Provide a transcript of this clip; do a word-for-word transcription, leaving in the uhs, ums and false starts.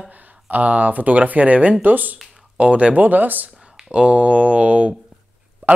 a fotografía de eventos o de bodas o.